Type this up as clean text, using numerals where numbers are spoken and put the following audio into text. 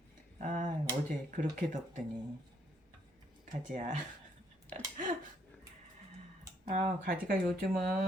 아, 어제 그렇게 덥더니 가지야. 아, 가지가 요즘은.